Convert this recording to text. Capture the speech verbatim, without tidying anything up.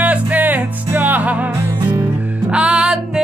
And stars. I